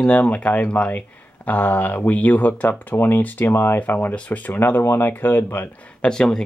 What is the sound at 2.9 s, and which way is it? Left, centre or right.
Speech, left.